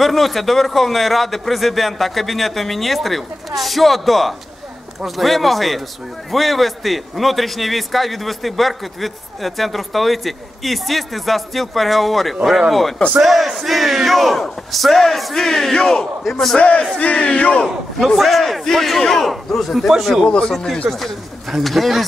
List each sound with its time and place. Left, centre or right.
0.0 s a man's voice: centre
16.5 s battle cry: left
17.9 s a man's voice: centre
20.2 s a man's voice: centre